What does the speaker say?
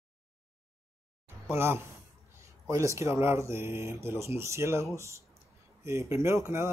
Hola, hoy les quiero hablar de los murciélagos. Primero que nada,